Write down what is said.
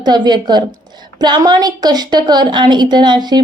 कर्तव्य कर, प्रामाणिक कष्ट कर आणि इतरांशी.